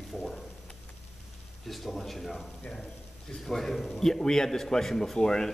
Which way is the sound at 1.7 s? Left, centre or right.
Centre.